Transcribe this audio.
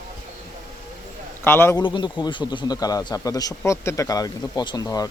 কালারগুলো কিন্তু খুবই সুন্দর সুন্দর কালার আছে, আপনাদের সব প্রত্যেকটা কালার কিন্তু পছন্দ হওয়ার।